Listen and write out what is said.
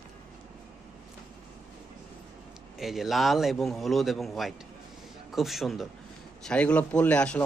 এই যে লাল এবং হলুদ এবং হোয়াইট, খুব সুন্দর শাড়িগুলো পরলে আসলে।